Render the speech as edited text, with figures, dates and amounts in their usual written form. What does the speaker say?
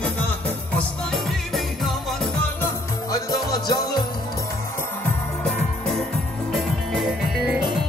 Aslan gibi damatlarla. Hadi damat canım.